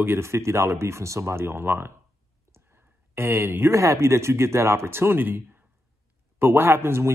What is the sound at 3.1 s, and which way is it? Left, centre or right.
Speech, right.